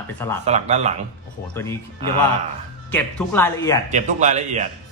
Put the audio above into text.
เป็นสลัก สลักด้านหลัง โอ้โห ตัวนี้เรียกว่าเก็บทุกรายละเอียด เก็บทุกรายละเอียด